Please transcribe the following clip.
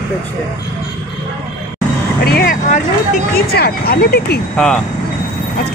और ये है आलू टिक्की चाट। आलू टिक्की? हाँ।